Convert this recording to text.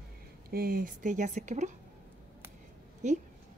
Este ya se quebró. Y